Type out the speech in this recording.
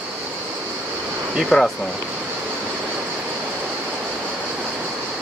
И красного.